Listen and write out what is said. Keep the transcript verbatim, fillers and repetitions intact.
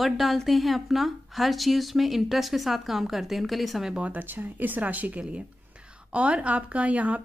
डालते हैं अपना, हर चीज़ में इंटरेस्ट के साथ काम करते हैं, उनके लिए समय बहुत अच्छा है इस राशि के लिए। और आपका यहाँ।